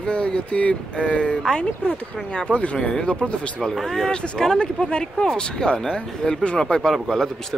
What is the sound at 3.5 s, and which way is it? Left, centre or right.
Speech, centre.